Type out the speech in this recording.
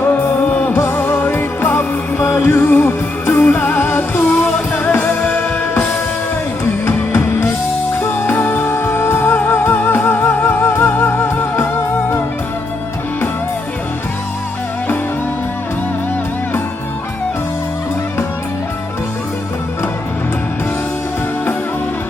กลับมาอยู่ดูแลตัวเองอีกครั้ง